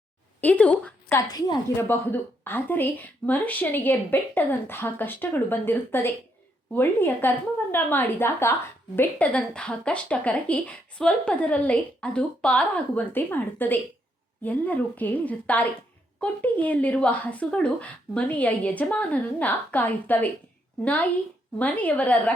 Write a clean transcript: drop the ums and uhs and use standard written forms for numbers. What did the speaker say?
ಇದು ಕಥೆಯಾಗಿರಬಹುದು, ಆದರೆ ಮನುಷ್ಯನಿಗೆ ಬೆಟ್ಟದಂತಹ ಕಷ್ಟಗಳು ಬಂದಿರುತ್ತದೆ. ಒಳ್ಳೆಯ ಕರ್ಮವನ್ನು ಮಾಡಿದಾಗ ಬೆಟ್ಟದಂತಹ ಕಷ್ಟ ಕರಗಿ ಸ್ವಲ್ಪದರಲ್ಲೇ ಅದು ಪಾರಾಗುವಂತೆ ಮಾಡುತ್ತದೆ. ಎಲ್ಲರೂ ಕೇಳಿರುತ್ತಾರೆ, ಕೊಟ್ಟಿಗೆಯಲ್ಲಿರುವ ಹಸುಗಳು ಮನೆಯ ಯಜಮಾನನನ್ನ ಕಾಯುತ್ತವೆ, ನಾಯಿ ಮನೆಯವರ.